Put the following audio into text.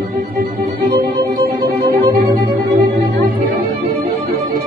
(no speech)